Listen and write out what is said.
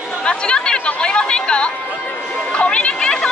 間違ってると思いませんか？コミュニケーション。